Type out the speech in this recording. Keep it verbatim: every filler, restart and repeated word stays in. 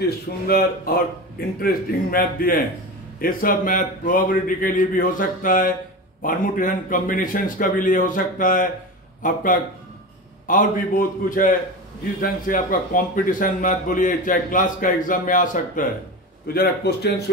सुंदर और interesting math दिए हैं। ये सब मैथ प्रोबेबिलिटी के लिए भी हो सकता है, परमुटेशन कॉम्बिनेशंस का भी लिए हो सकता है आपका, और भी बहुत कुछ है जिस ढंग से आपका कंपटीशन मैथ बोलिए चाहे क्लास का एग्जाम में आ सकता है। तो जरा क्वेश्चन।